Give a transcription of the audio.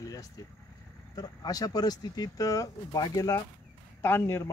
असते. तर अशा परिस्थितीत बागेला ताण निर्माण.